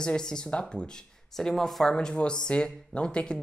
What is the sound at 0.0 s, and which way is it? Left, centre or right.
Speech, centre.